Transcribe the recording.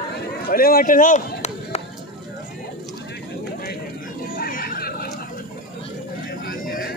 अरे मास्टर साहब।